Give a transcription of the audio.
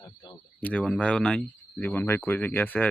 জীবন ভাইও নাই, জীবন ভাই কই যে গেছে।